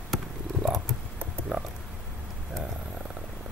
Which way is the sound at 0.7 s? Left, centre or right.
Centre.